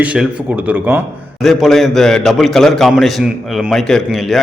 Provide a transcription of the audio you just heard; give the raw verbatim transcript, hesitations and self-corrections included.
Shelf கொடுத்துருக்கோம். அதே போல் இந்த double colour combination மைக்கா இருக்குங்க இல்லையா?